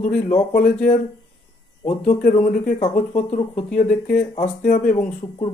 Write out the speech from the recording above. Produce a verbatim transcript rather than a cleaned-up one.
ল কলেজের অধ্যক্ষের রুমে ঢুকে কাগজপত্র খতিয়ে দেখে আসতে হবে এবং শুক্রবার।